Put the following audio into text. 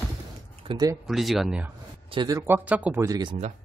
근데 물리지가 않네요. 제대로 꽉 잡고 보여드리겠습니다.